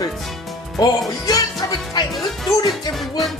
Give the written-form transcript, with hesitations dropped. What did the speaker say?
Oh, yes, I'm excited. Let's do this, everyone.